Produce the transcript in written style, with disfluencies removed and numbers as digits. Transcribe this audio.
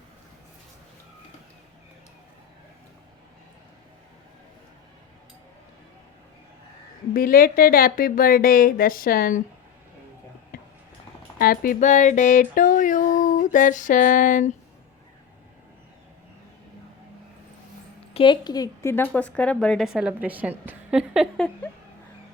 Belated happy birthday, Darshan. Happy birthday to you, Darshan. Cake ತಿನ್ನೋಕ್ಕೋಸ್ಕರ birthday celebration.